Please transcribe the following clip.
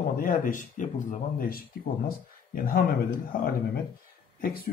Ama da yer değişikliği yapıldığı zaman değişiklik olmaz. Yani ha Mehmet Ali ha Ali Mehmet. Eksi.